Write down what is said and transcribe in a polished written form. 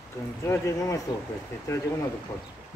Când trage, nu mai se oprește, trage una după alta.